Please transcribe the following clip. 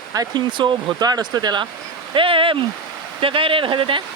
I think so भोताड असतं त्याला. ए ए, ते काय रे राहते त्या.